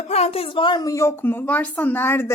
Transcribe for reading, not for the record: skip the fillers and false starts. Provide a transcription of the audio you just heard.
Parantez var mı yok mu? Varsa nerede?